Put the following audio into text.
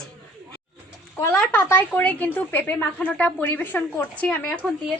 কলার পাতায় করে কিন্তু পেঁপে মাখানোটা পরিবেশন করছি আমি এখন দিয়ে।